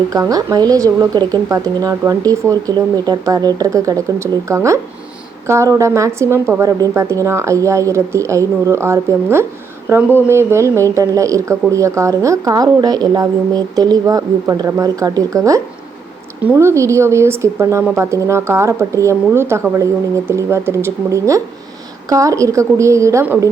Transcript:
இருக்காங்க. மைலேஜ் எவ்வளோ கிடைக்குன்னு பார்த்தீங்கன்னா 24 கிலோமீட்டர் பர் லிட்டருக்கு கிடைக்குன்னு சொல்லியிருக்காங்க. காரோட மேக்ஸிமம் பவர் அப்படின்னு பார்த்தீங்கன்னா 5500 ஆர்பிஎம்ங்க. ரொம்பவுமே வெல் மெயின்டெனில் இருக்கக்கூடிய காருங்க. காரோட எல்லா வியூமே தெளிவாக வியூ பண்ணுற மாதிரி காட்டியிருக்காங்க. முழு வீடியோவையும் ஸ்கிப் பண்ணாமல் பார்த்தீங்கன்னா காரை பற்றிய முழு தகவலையும் நீங்கள் தெளிவாக தெரிஞ்சுக்க முடியுங்க. கார் இருக்கக்கூடிய இடம் அப்படின்னு.